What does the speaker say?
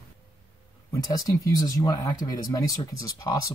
When testing fuses, you want to activate as many circuits as possible.